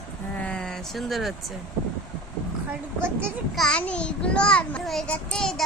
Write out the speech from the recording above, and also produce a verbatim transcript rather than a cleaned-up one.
হ্যাঁ, সুন্দর হচ্ছে। খরগোশের কান এইগুলো আর হয়ে গেছে।